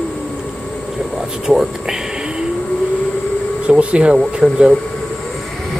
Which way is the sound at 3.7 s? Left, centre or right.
Right.